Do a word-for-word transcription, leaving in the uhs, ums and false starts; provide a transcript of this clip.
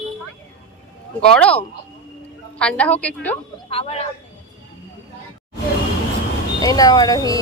গরম, ঠান্ডা হোক একটু। এই নাও আরোহী।